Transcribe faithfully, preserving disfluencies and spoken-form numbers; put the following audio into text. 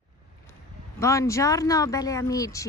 Buongiorno belli amici.